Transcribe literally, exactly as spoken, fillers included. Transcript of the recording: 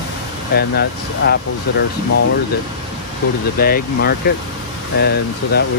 And that's apples that are smaller that go to the bag market. And so that would